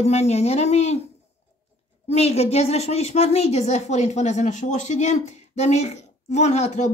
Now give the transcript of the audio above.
Mennyi a nyeremény? Még egy ezres, vagyis már 4000 forint van ezen a sorsjegyen, de még van hátra.